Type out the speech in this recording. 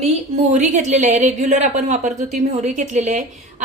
मी मोहरी घेतलेली आहे, रेग्युलर आपण वापरतो ती मोहरी घेतलेली आहे.